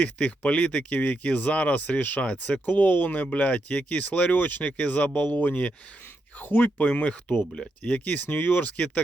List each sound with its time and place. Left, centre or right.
0.0 s speech: left
0.9 s speech: left
1.2 s speech: left
2.6 s speech: left
6.4 s speech: left
7.0 s speech: left
8.3 s speech: left
8.5 s speech: left